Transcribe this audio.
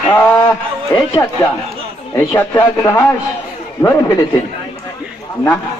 এই সাতটা ঘাস ধরে ফেলেছেন না।